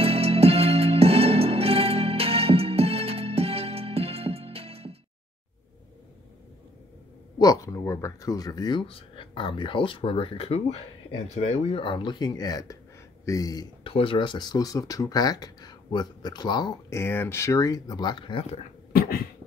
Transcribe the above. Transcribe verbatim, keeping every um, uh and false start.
Welcome to World Breaker Koo's Reviews. I'm your host, World Breaker Koo, and today we are looking at the Toys R Us exclusive two-pack with the Klaw and Shuri the Black Panther.